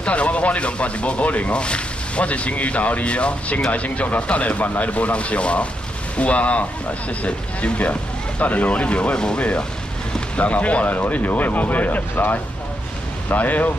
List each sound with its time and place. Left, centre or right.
0.0 s speech: left